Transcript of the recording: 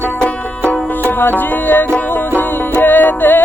সাজিয়ে গুজিয়ে।